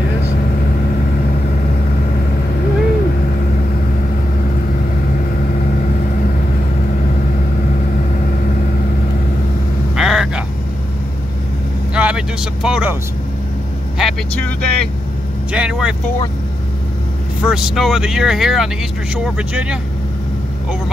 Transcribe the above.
Is. Woohoo! America. All right, let me do some photos. Happy Tuesday, January 4th. First snow of the year here on the eastern shore of Virginia. Over